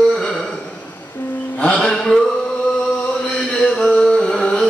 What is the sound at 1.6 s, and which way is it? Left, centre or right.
Music, centre.